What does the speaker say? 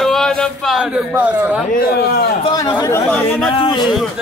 Wana mfana. Ande kubasa. Mfana, matushi.